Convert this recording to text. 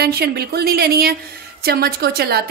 Tension बिल्कुल नहीं लेनी है, चम्मच को चलाते।